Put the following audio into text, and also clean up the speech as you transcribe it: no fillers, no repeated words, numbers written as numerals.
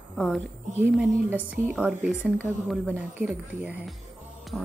और ये मैंने लस्सी और बेसन का घोल बना के रख दिया है। और